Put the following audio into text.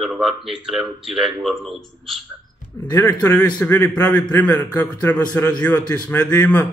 Verovatnije krenuti regularno u drugu smenu. Direktore, vi ste bili pravi primer kako treba sarađivati s medijima.